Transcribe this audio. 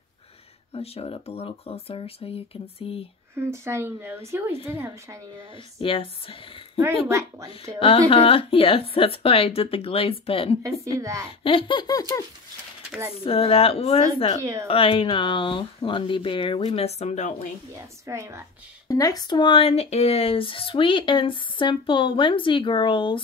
I'll show it up a little closer so you can see. Shiny nose. He always did have a shiny nose. Yes. Very wet one, too. Uh-huh. Yes, that's why I did the glaze pen. I see that. So that was so cute. I know. Lundy Bear. We miss them, don't we? Yes, very much. The next one is Sweet and Simple Whimsy Girls.